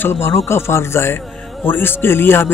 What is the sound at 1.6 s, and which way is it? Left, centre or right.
Speech, left.